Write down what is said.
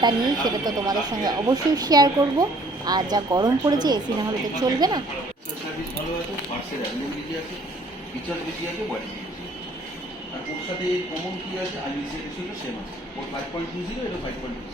নিয়ে, সেটা তো তোমাদের সঙ্গে অবশ্যই শেয়ার করব। আর যা গরম পড়েছে, এসি না হলে তো চলবে না। সার্ভিস ভালো আছে, পার্টসের অ্যাভেলেবিলিটি আছে, ফিচার্স বেশি আছে, ওয়ারেন্টি বেশি আছে। আর ওর সাথে কমন কি আছে? আইএমইসি রেশিওটা সেম আছে। ওর 5.20, এটা 5.20।